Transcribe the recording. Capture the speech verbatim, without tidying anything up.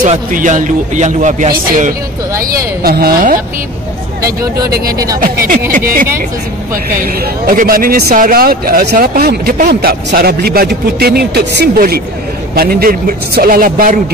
Sesuatu yang lu, yang luar biasa. Ni saya beli untuk raya. Aha. Ha, tapi dah jodoh dengan dia, nak pakai dengan dia kan, so saya pakai je. Okey, maknanya Sarah, uh, Sarah faham, dia faham tak Sarah beli baju putih ni untuk simbolik? Maknanya dia seolah-olah baru.